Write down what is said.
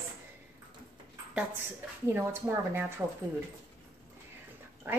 That's, you know, it's more of a natural food. I